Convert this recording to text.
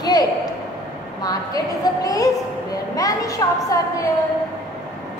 Market is a place where many shops are there.